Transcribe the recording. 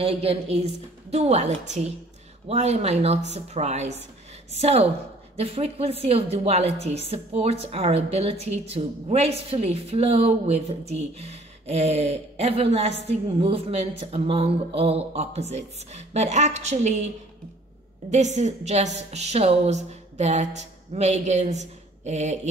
Meigen is duality. Why am I not surprised? So, the frequency of duality supports our ability to gracefully flow with the everlasting movement among all opposites. But actually, this just shows that Megan's